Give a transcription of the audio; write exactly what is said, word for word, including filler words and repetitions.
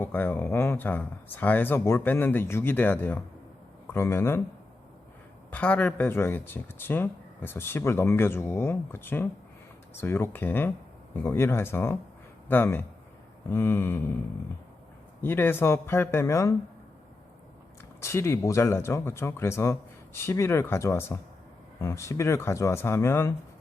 볼까요? 자, 사에서 뭘 뺐는데 육이 돼야 돼요. 그러면은 팔을 빼줘야겠지. 그치? 그래서 십을 넘겨주고, 그치? 그래서 이렇게 이거 일 해서 그 다음에 음, 일에서 팔 빼면 칠이 모자라죠. 그쵸? 그래서 십일을 가져와서 어, 십일을 가져와서 하면.